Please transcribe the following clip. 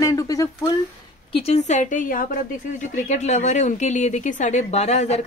9 rupees में full kitchen set है। यहाँ पर आप देख सकते हैं जो क्रिकेट लवर है उनके लिए देखिए 12,500 का।